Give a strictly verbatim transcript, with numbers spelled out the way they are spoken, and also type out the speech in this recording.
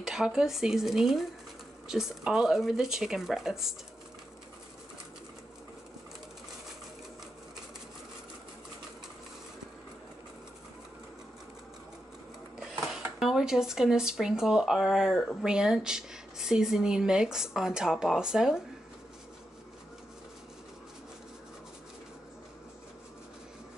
Taco seasoning just all over the chicken breast. Now we're just gonna sprinkle our ranch seasoning mix on top also.